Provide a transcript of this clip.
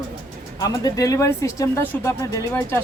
আমাদের ডেলিভারি সিস্টেমটা শুধু আপনার ডেলিভারি চার্জ।